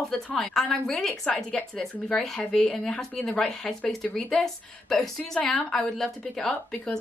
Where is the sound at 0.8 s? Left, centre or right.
Centre.